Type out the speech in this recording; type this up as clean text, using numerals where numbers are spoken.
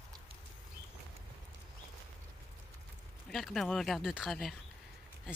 Regarde comme elle regarde de travers.